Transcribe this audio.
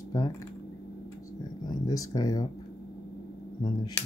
Back. So I line this guy up, and then there should